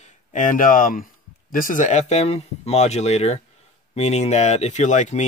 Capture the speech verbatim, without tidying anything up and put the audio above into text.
And um, this is a F M modulator, meaning that if you're like me,